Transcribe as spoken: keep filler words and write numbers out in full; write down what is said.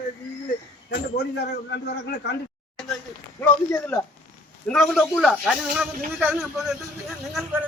രീതിയിൽ രണ്ട് പോലീസുകാരെ രണ്ടുപേരെ കണ്ട് നിങ്ങളൊന്നും ചെയ്തില്ല. നിങ്ങളെ കൊണ്ട് ഒക്കില്ല. കാര്യം നിങ്ങളെ നിങ്ങൾക്ക് അതിന് നിങ്ങൾ.